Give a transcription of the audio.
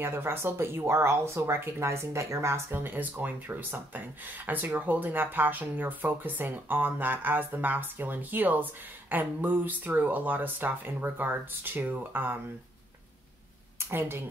other vessel, but you are also recognizing that your masculine is going through something. And so you're holding that passion and you're focusing on that as the masculine heals and moves through a lot of stuff in regards to ending.